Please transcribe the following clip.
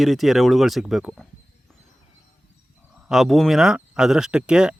ಈ ರೀತಿ ಎರೆಹುಳುಗಳು ಸಿಗಬೇಕು. ಆ ಭೂಮಿನ ಅದರಷ್ಟಕ್ಕೆ.